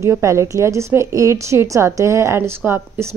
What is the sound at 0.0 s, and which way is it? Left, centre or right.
A woman's voice, right.